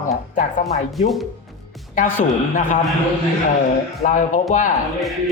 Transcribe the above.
เนี่ยจากสมัยยุค 90 นะครับ เราจะพบว่า